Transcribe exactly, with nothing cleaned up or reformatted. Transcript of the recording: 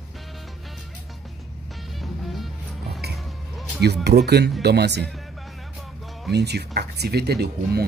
Okay. You've broken dormancy. Means you've activated the hormone.